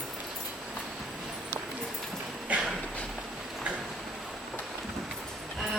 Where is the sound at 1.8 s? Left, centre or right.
Centre.